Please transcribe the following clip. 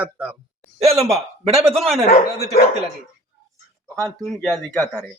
এ লম্বা, বেটা বেতন পায় না রে, বেটা টেকা দিতে লাগে। অখান তুই গিয়া জিকা তারে।